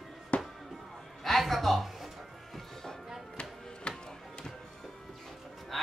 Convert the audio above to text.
ナイスカット。